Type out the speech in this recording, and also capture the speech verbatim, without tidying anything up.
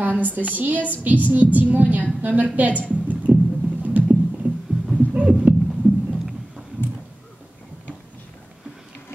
Анастасия с песней «Тимоня» номер пять.